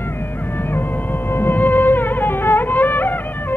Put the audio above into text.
(no speech)